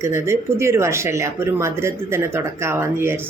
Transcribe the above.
പുതിയൊരു വർഷമല്ലേ, അപ്പോൾ ഒരു മധുരത്തിൽ തന്നെ തുടക്കാവാന്ന് വിചാരിച്ചു.